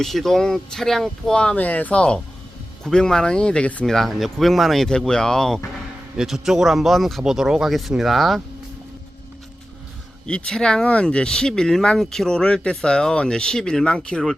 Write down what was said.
무시동 차량 포함해서 900만원이 되겠습니다. 이제 900만원이 되고요. 이제 저쪽으로 한번 가보도록 하겠습니다. 이 차량은 이제 11만 킬로를 뗐어요. 이제 11만 킬로를.